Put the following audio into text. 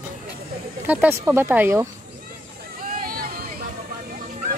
Tataas pa ba tayo?